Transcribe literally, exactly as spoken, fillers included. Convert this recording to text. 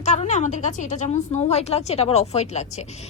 কারণে আমাদের কাছে এটা যেমন স্নো হোয়াইট লাগছে, এটা আবার অফ হোয়াইট লাগছে।